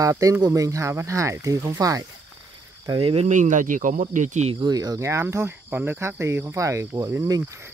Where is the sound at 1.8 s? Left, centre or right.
Right.